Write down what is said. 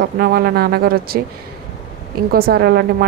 స్వప్న వాళ్ళ నాన్నగారు వచ్చి ఇంకోసారి అలాంటి.